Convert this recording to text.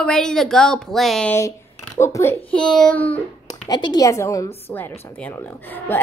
Ready to go play. We'll put him, I think he has his own sled or something, I don't know. But